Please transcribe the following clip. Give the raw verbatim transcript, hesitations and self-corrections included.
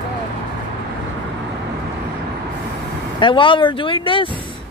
And while we're doing this,